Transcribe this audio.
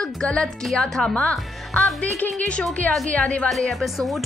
गलत किया था माँ। आप देखेंगे शो के आगे आने वाले एपिसोड।